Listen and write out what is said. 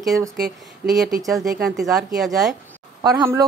कि उसके लिए टीचर्स डे का इंतज़ार किया जाए। और हम लोग।